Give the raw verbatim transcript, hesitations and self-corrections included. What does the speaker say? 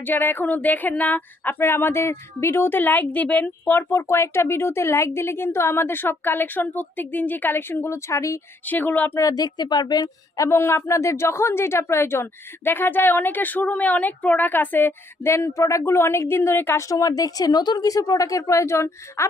যারা এখনও দেখেন না, আপনারা আমাদের ভিডিওতে লাইক দিবেন। পরপর কয়েকটা ভিডিওতে লাইক দিলে কিন্তু আমাদের সব কালেকশন, প্রত্যেক দিন যে কালেকশনগুলো ছাড়ি সেগুলো আপনারা দেখতে পারবেন। এবং আপনাদের যখন যেটা প্রয়োজন, দেখা যায় অনেকের শোরুমে অনেক প্রোডাক্ট আছে, দেন প্রোডাক্টগুলো অনেক দিন ধরে কাস্টমার দেখছে, নতুন কিছু প্রোডাক্টের প্রয়োজন।